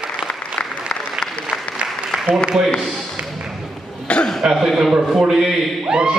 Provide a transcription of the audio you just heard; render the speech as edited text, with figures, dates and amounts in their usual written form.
Fourth place, athlete number 48, Marshall.